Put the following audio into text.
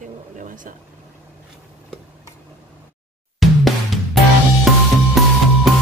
Tengok dah masak.